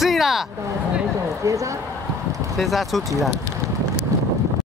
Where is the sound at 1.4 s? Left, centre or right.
Right.